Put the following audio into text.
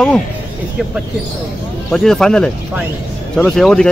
बाबू? इसके 2500। 25 फाइनल है? फाइनल। चलो सही, और दिखाइए।